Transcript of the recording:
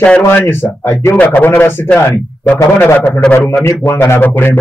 Kyalwanyisa aggyewo bakabona ba Sitaani, bakabona ba Katonda baluŋŋamye eggwanga n'abakulembeze.